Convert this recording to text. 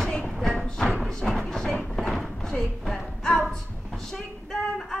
Shake them, shake, shake, shake them out, shake them.